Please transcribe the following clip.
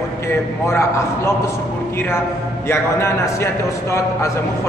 بود که ما را اخلاق سپورتی را یگانه نصیحت استاد از امو.